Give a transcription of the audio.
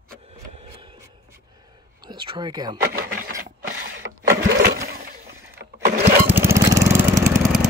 Let's try again.